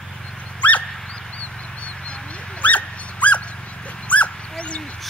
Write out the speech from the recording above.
Ellie.